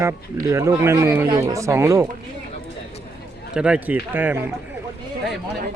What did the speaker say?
ครับเหลือลูกในมืออยู่2ลูก จะได้กี่แต้ม